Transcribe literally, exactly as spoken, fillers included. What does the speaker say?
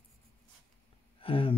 Um,